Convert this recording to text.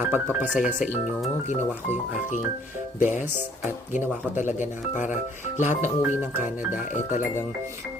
Pagpapasaya sa inyo. Ginawa ko yung aking best at ginawa ko talaga na para lahat ng uwi ng Canada eh talagang